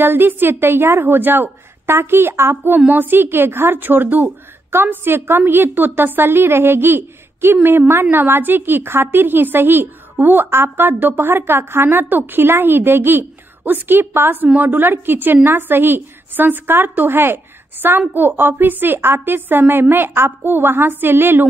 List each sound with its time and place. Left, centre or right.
0.0 s a woman's voice: right